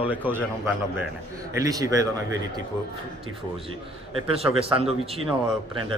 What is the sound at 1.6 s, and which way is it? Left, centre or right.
Speech, centre.